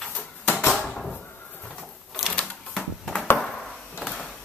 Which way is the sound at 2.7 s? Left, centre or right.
Centre.